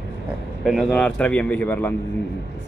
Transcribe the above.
Prendendo un'altra via invece, parlando di,